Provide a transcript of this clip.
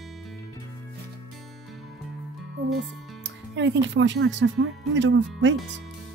But we'll see. Anyway, thank you for watching. Like, subscribe for more. Ring the doorbell. Wait.